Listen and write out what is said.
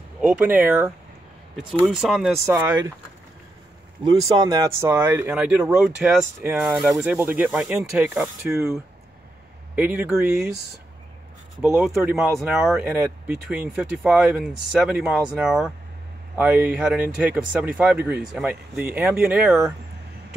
Open air. It's loose on this side, loose on that side, and I did a road test and I was able to get my intake up to 80 degrees, below 30 miles an hour, and at between 55 and 70 miles an hour, I had an intake of 75 degrees, and the ambient air